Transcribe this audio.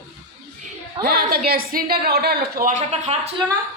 হ্যাঁ, তা gas cylinder ওটা ওয়াশারটা খারাপ ছিল না?